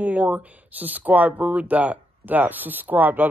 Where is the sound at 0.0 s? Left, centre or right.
Right.